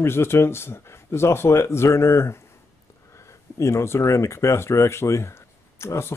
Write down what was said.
Resistance. There's also that Zener, you know, Zener and the capacitor actually. I also